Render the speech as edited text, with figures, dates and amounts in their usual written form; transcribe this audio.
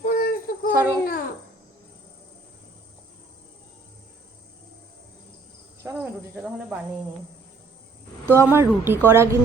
করি না। চলো আমি রুটিটা তাহলে বানিয়ে নিই। তো আমার রুটি করা কিন্তু।